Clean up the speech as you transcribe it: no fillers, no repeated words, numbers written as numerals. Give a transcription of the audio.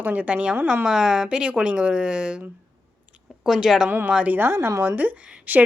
கொஞ்சம் தனியாகவும் நம்ம பெரிய கோழிங்க ஒரு கொஞ்சம் இடமும் மாதிரி தான் நம்ம வந்து ஷெட்.